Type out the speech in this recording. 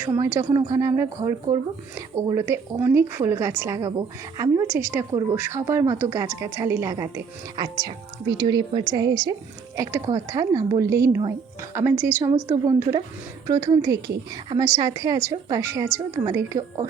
সময় যখন ওখানে আমরা ঘর করব, ওগুলোতে অনেক ফুল গাছ লাগাবো। আমিও চেষ্টা করব সবার মতো গাছগাছালি লাগাতে। আচ্ছা, ভিডিওর এ পর্যায়ে এসে একটা কথা না বললেই নয়। আমার যে সমস্ত বন্ধুরা প্রথম থেকেই আমার সাথে আছো, পাশে আছো, তোমাদেরকে।